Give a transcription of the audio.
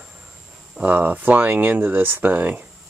flying into this thing.